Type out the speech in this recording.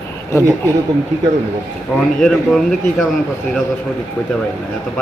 এরকম কি কারণে করছে? কারণ এরকম যে কী কারণে করছে এটা তো সঠিক কইতে পারি না। এত।